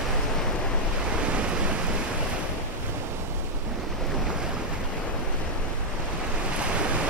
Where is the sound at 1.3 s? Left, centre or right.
Centre.